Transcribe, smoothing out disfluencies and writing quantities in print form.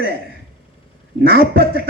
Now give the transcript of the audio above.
48.